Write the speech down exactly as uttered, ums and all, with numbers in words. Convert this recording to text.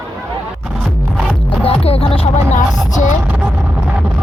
দেখো, এখানে সবাই নাচছে।